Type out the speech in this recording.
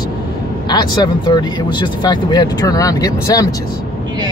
At 7:30, it was just the fact that we had to turn around to get my sandwiches. Yeah.